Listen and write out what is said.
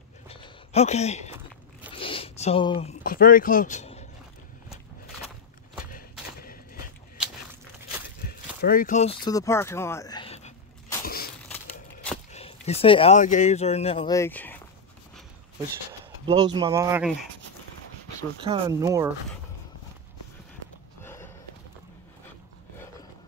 Okay, so very close. Very close to the parking lot. They say alligators are in that lake, which blows my mind. So we're kind of north.